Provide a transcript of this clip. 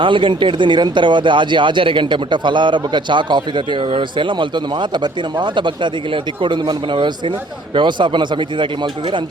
4 ಗಂಟೆ ಹಿಡಿದು ನಿರಂತರವಾದ 6:30 ಗಂಟೆ ಮುಟ್ಟ ಫಲಾಹಾರ ಬೊಕ್ಕ ಚಾ ಕಾಫಿ ವ್ಯವಸ್ಥೆ ಎಲ್ಲ ಮಲ್ತೊಂದು ಮಾತ ಬತ್ತಿನ ಮಾತ ಭಕ್ತಾದಿಗಳ ತಿಕ್ಕೊಡೊಂದು ಮನ್ಪುನ ವ್ಯವಸ್ಥೆನ ವ್ಯವಸ್ಥಾಪನಾ ಸಮಿತಿ ದಾಖಲೆ ಮಲ್ತಿದ್ದೀರಿ.